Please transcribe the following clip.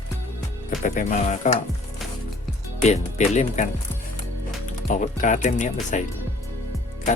แต่ไปไปมาๆก็ เปลี่ยนเล่มกัน เอาการ์ดเล่มนี้ไปใส่ การ์ด